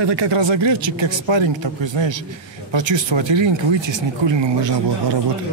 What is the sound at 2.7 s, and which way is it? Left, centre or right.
Speech, right.